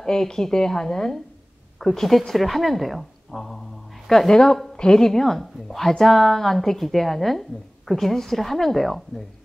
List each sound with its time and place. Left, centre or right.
0.0 s a woman's voice: centre
4.3 s a woman's voice: centre